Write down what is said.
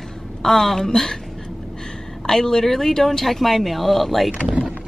I literally don't check my mail like